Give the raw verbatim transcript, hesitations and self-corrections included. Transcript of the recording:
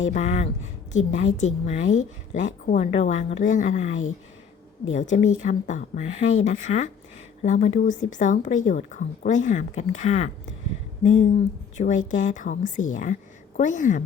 บ้าง กินได้จริงไหม และควรระวังเรื่องอะไร เดี๋ยวจะมีคำตอบมาให้นะคะ เรามาดู สิบสอง ประโยชน์ของกล้วยหามกันค่ะ หนึ่ง. ช่วยแก้ท้องเสีย กล้วยหาม